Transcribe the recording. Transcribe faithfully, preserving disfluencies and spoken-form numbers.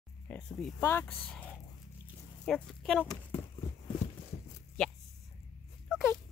Okay, so be box. Here, kennel. Yes. Okay.